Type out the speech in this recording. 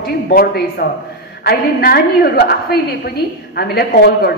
बढ्दैछ। अहिले नानीहरू आफैले पनि हामीलाई कल गर्छ।